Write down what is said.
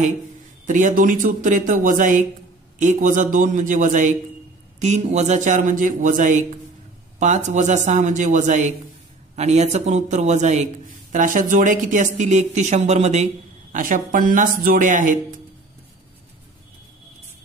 तर या दोन्हीचं उत्तर येतं वजा 1, 1 वजा 2 म्हणजे वजा 1, 3 वजा 4 म्हणजे वजा 1, 5 वजा 6 म्हणजे वजा 1 आणि याचं पण उत्तर वजा 1. तर अशा जोड्या किती असतील 1 ते 100 मध्ये? अशा 50 जोड्या आहेत.